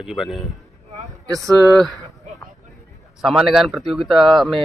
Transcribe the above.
बने। इस सामान्य गायन प्रतियोगिता में।